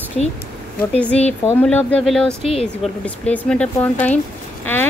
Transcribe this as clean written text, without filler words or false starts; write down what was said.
What is the formula of the velocity? Is equal to displacement upon time. And